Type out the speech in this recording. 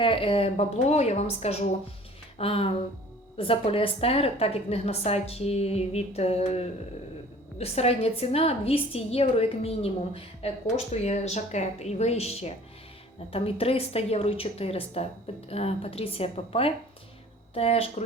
Бабло, я вам скажу, за поліестер, так як в них на сайті середня ціна 200 євро як мінімум коштує жакет і вище. Там і 300 євро, і 400. Патрісія ПП теж.